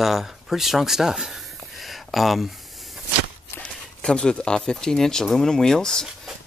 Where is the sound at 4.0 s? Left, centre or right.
Centre.